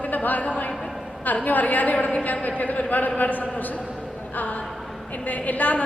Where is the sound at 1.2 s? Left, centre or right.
Left.